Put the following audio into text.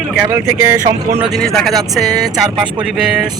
Cable থেকে সম্পূর্ণ জিনিস দেখা যাচ্ছে, চারপাশ পরিবেশ।